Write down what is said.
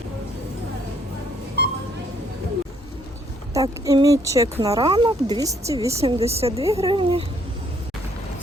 Так, і мій чек на ранок 282 гривні.